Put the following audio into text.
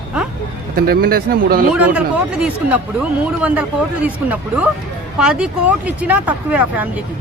అతని రెమ్యూనరేషన్ 300 కోట్లు తీసుకున్నప్పుడు, 300 కోట్లు తీసుకున్నప్పుడు 10 కోట్లు ఇచ్చినా తక్కువే ఆ ఫ్యామిలీకి.